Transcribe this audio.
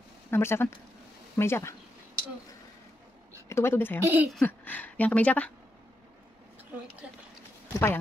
Number 7. Kemeja apa? Itu white udah, sayang. Yang kemeja apa? Lupa ya.